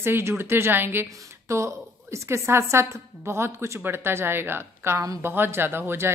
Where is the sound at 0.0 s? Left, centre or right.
Right.